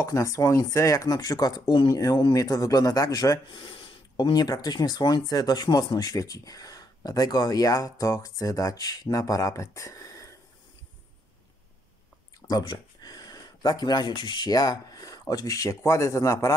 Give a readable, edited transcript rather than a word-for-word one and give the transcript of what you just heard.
Okna słońce, jak na przykład u mnie to wygląda tak, że u mnie praktycznie słońce dość mocno świeci. Dlatego ja to chcę dać na parapet. Dobrze. W takim razie oczywiście ja kładę to na parapet.